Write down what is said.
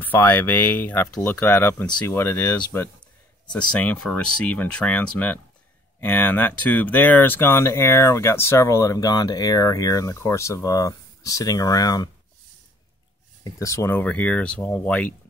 5A. I have to look that up and see what it is, but it's the same for receive and transmit. And that tube there has gone to air. We got several that have gone to air here in the course of sitting around. I think this one over here is all white.